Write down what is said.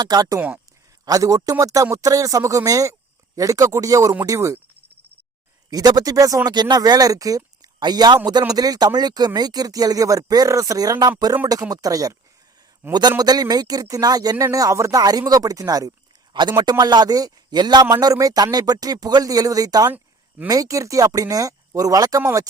காட்டுவோம். அது ஒட்டுமொத்த முத்தரையர் சமூகமே எடுக்கக்கூடிய ஒரு முடிவு. இதை பற்றி பேச உனக்கு என்ன வேலை இருக்கு? ஐயா, முதலில் தமிழுக்கு மெய்கீர்த்தி எழுதியவர் பேரரசர் இரண்டாம் பெரும்பிடுகு முத்தரையர். முதலில் மெய்கீர்த்தினா என்னன்னு அவர் தான் அறிமுகப்படுத்தினார். அது மட்டுமல்லாது எல்லா மன்னருமே தன்னை பற்றி புகழ்ந்து எழுவதைத்தான் மெய்கீர்த்தி அப்படின்னு ஒரு வழக்கமாக.